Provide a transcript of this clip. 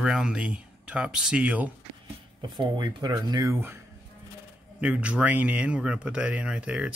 Around the top seal before we put our new drain in. We're going to put that in right there. It's